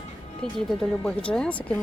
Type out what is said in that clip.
Підійде до любих джинс, які.